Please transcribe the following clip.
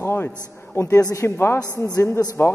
Kreuz und der sich im wahrsten Sinn des Wortes